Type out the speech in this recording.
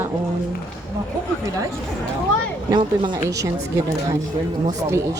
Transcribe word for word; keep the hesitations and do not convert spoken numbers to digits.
On. Naman po yung mga Asians gyud daghan. Mostly.